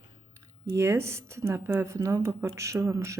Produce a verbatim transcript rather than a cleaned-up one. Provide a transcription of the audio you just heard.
Jest na pewno, bo patrzyłam, że